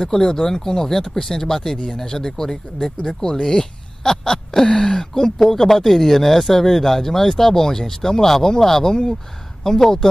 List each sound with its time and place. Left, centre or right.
0.0 s speech: centre